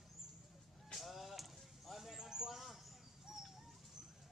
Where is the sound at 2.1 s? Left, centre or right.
Centre.